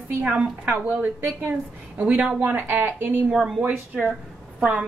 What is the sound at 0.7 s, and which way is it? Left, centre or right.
Speech, right.